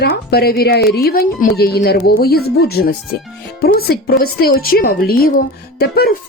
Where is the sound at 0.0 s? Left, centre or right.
Left.